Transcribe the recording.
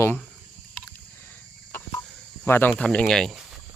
ผม ว่าต้องทำยังไง